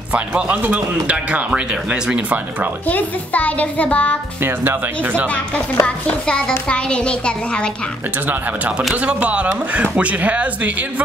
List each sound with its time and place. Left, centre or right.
0.1 s a man's voice: right
2.9 s a child's voice: left
4.4 s a man's voice: right
5.3 s speech: centre
9.0 s a man's voice: centre